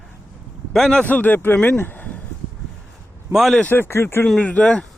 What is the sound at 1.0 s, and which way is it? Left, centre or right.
Speech, left.